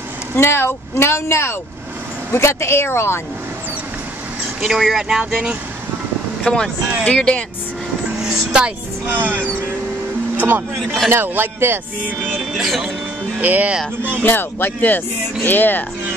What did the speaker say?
No, no, no. We got the air on. You know where you're at now, Denny? Come on, do your dance. Dice. Come on. No, like this. Yeah. No, like this. Yeah.